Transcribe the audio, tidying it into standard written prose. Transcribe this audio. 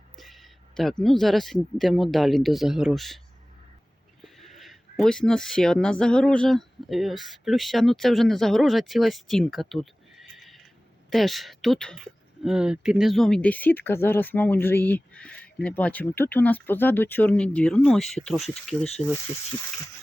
Так, ну зараз йдемо далі до загорож. Ось у нас ще одна загорожа з плюща. Ну, це вже не загорожа, ціла стінка тут. Теж тут під низом йде сітка, зараз, мабуть, вже її не бачимо. Тут у нас позаду чорний двір. Ну, ось ще трошечки лишилося сітки.